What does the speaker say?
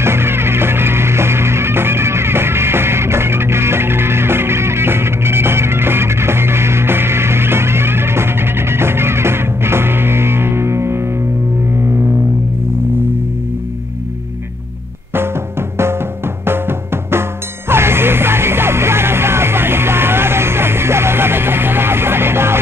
How does you find it? I don't know about you now.